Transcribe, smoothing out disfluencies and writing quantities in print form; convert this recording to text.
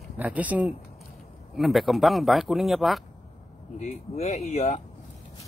Nah, iki sing nembe kembang kembangnya kuning ya, Pak. Ndi kuwe iya.